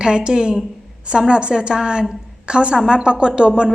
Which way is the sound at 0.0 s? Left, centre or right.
Right.